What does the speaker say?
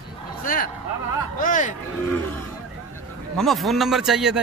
मामा phone number चाहिए था।